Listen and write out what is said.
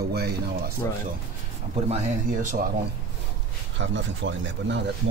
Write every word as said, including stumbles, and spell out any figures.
Away and all that stuff. Right. So I'm putting my hand here so I don't have nothing falling there. But now that